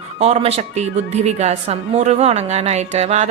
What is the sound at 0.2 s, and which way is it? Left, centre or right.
A woman's voice, right.